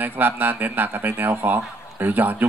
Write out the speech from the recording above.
นะครับนะเน้นหนักกันไปแนวของย้อนยุค